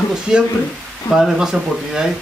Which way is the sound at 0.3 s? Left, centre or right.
Centre.